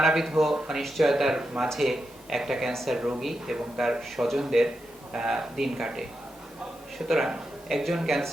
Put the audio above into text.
নানাবিধ অনিশ্চয়তার মাঝে একটা ক্যান্সার রোগী এবং তার স্বজনদের দিন কাটে। সুতরাং একজন ক্যান্সার